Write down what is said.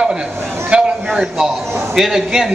Covenant marriage law. It again